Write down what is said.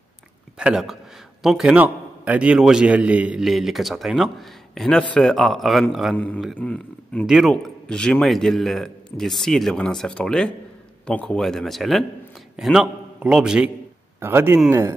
بحال هكا. Donc هنا هذه هي الواجهة اللي كتعطينا. هنا في غنديروا الجيميل ديال السيد اللي بغينا نصيفطوا ليه. Donc هو هذا مثلا. هنا l'objet غادي.